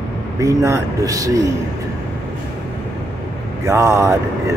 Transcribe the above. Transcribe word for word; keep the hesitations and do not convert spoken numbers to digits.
Be not deceived. God is.